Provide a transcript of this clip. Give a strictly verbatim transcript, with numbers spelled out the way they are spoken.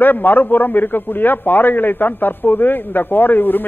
மறுபுறம் இருக்கக்கூடிய பாறைகளைத்தான் தற்போது இந்த குவாரி உரிமை.